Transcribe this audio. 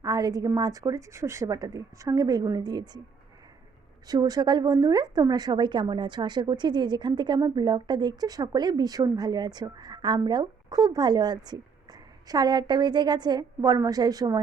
আর এদিকে মাছ করেছি সর্ষে বাটা দিয়ে, সঙ্গে বেগুনি দিয়েছি। শুভ সকাল বন্ধুরা, তোমরা সবাই কেমন আছো? আশা করছি যে যেখান থেকে আমার ব্লগটা দেখছো সকলে ভীষণ ভালো আছো। আমরাও খুব ভালো আছি। 8:30 বেজে গেছে, বরমশাইয়ের সময়।